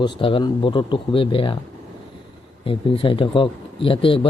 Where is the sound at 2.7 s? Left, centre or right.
Left.